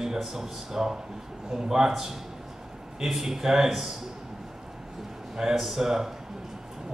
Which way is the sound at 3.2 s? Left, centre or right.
Centre.